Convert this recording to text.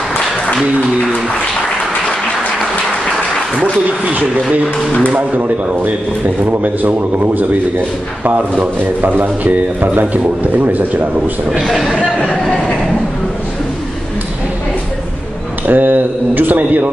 È molto difficile che a me mi mancano le parole, perché normalmente sono uno, come voi sapete, che parlo e parlo anche molto, e non esageravo questa cosa. Giustamente io non